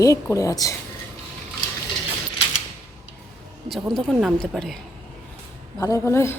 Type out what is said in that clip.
করে আছে, যখন তখন নামতে পারে। ভালোই ভালোই।